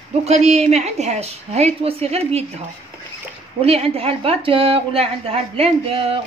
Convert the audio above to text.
دوكا اللي ما عندهاش هاي تواسي غير بيدها، واللي عندها ال batteur ولا عندها ال blender.